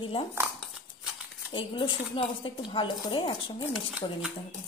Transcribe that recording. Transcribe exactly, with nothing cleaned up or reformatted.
দিলাম। এইগুলো শুকনো অবস্থায় একটু ভালো করে একসঙ্গে মিক্সড করে নিতে হবে।